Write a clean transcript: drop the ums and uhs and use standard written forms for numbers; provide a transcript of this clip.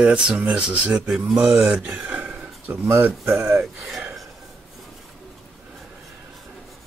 That's some Mississippi mud. It's a mud pack.